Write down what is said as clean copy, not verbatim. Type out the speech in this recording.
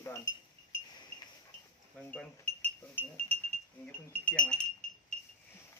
ดอน เบิ่งเบิ่งเบิ่งหู มึงอย่าเพิ่งเที่ยงนะ